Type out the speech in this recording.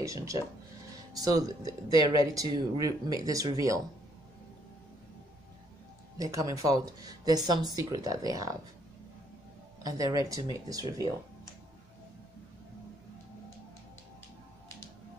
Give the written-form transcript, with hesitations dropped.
Relationship. So they're ready to make this reveal. They're coming forward. There's some secret that they have, and they're ready to make this reveal.